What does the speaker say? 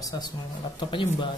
Basah semua, laptop aja basah.